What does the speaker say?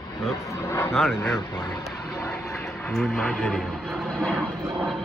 Oops, not an airplane. Ruined my video.